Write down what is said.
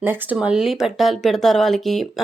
Next మళ్ళీ పెడతారు వాళ్ళకి.